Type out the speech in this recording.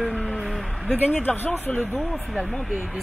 De gagner de l'argent sur le dos finalement des